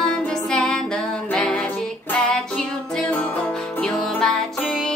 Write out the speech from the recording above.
Understand the magic that you do. You're my dream.